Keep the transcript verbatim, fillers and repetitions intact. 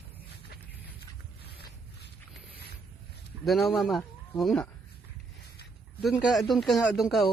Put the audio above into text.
Doon ako, mama. Oo nga. Doon ka, doon ka nga, doon ka, oh.